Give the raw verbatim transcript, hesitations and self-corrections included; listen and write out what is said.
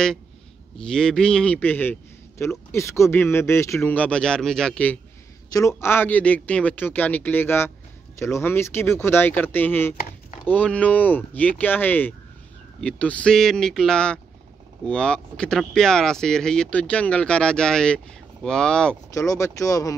ये भी यहीं पे है। चलो इसको भी मैं बेच लूँगा बाज़ार में जाके। चलो आगे देखते हैं बच्चों क्या निकलेगा। चलो हम इसकी भी खुदाई करते हैं। ओह नो, ये क्या है? ये तो शेर निकला। वाह कितना प्यारा शेर है, ये तो जंगल का राजा है। वाह। चलो बच्चों अब हम।